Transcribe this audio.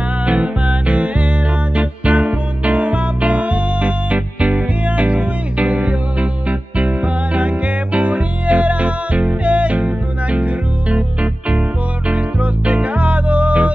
Tal manera Dios al mundo amó, que a su Hijo dio, para que muriera en una cruz por nuestros pecados.